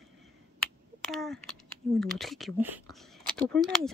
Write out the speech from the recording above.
야, 이거 근데 어떻게 끼워? 또 혼란이.